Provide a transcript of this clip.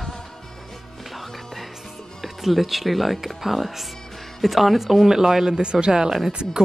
Look at this. It's literally like a palace. It's on its own little island, this hotel, and it's